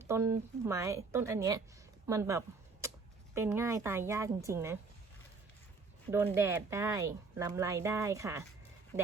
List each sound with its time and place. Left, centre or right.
0.0 s speech: centre
6.1 s speech: centre